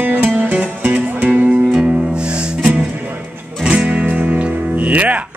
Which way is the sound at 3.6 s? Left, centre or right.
Right.